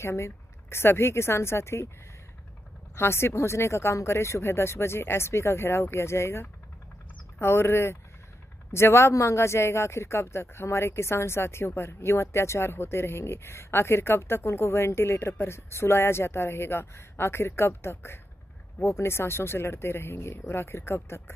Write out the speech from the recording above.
में सभी किसान साथी हांसी पहुंचने का काम करें। सुबह 10 बजे एसपी का घेराव किया जाएगा और जवाब मांगा जाएगा, आखिर कब तक हमारे किसान साथियों पर यूं अत्याचार होते रहेंगे, आखिर कब तक उनको वेंटिलेटर पर सुलाया जाता रहेगा, आखिर कब तक वो अपने सांसों से लड़ते रहेंगे और आखिर कब तक।